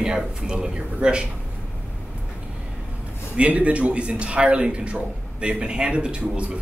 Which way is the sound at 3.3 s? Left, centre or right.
Right.